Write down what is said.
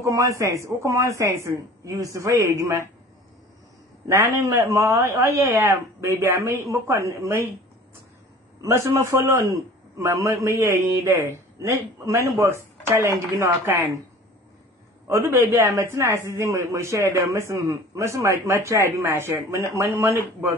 Common sense, wo common sense use fa yɛ adwuma. Na ne ma ɔyɛ ya baabi a me mokɔ me so me follow ma me yɛ yi dɛ ne money box challenge bi na ɔkan. Odu baabi a metena ase dze me hyɛ dɛ me so try bi ma ahwɛ money box.